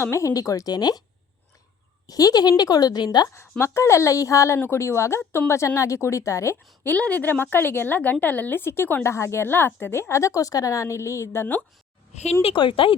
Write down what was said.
ಒಮ್ಮೆ ಹಿಂಡಿಕೊಳ್ತೇನೆ. ಹೀಗೆ ಹಿಂಡಿಕೊಳ್ಳೋದ್ರಿಂದ ಮಕ್ಕಳೆಲ್ಲ ಈ ಹಾಲನ್ನು ಕುಡಿಯುವಾಗ ತುಂಬ ಚೆನ್ನಾಗಿ ಕುಡಿತಾರೆ. ಇಲ್ಲದಿದ್ದರೆ ಮಕ್ಕಳಿಗೆಲ್ಲ ಗಂಟಲಲ್ಲಿ ಸಿಕ್ಕಿಕೊಂಡ ಹಾಗೆ ಎಲ್ಲ ಆಗ್ತದೆ. ಅದಕ್ಕೋಸ್ಕರ ನಾನಿಲ್ಲಿ ಇದನ್ನು ಹಿಂಡಿಕೊಳ್ತಾ.